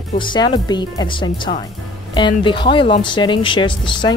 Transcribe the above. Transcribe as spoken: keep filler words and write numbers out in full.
will sound a beep at the same time. And the high alarm setting shares the same